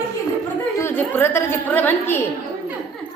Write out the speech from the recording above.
तू zipper तर zipper म्हण की.